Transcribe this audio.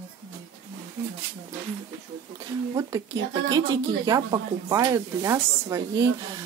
Вот такие пакетики я покупаю для своей